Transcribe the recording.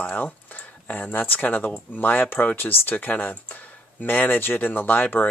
And that's kind of my approach, is to kind of manage it in the library.